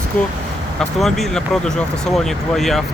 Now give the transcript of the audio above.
Автомобіль на продажу в автосалоні «Твоє авто».